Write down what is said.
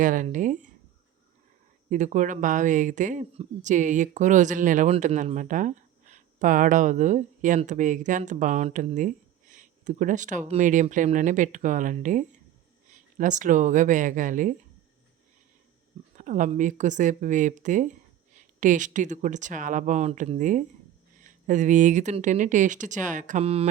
వేగాలండి. ఇది కూడా బాగా వేగితే ఎక్కువ రోజులు నిలవ ఉంటుందన్నమాట, పాడవదు. ఎంత వేగితే అంత బాగుంటుంది. ఇది కూడా స్టవ్ మీడియం ఫ్లేమ్లోనే పెట్టుకోవాలండి. ఇలా స్లోగా వేగాలి. అలా ఎక్కువసేపు వేపితే టేస్ట్ ఇది కూడా చాలా బాగుంటుంది. అది వేగుతుంటేనే టేస్ట్ కమ్మ.